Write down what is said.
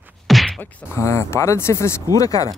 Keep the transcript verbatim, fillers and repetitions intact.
Olha que Ah, para de ser frescura, cara.